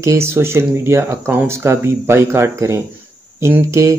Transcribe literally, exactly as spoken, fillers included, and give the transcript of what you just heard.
के social media accounts का भी बाइकाट करें। इनके।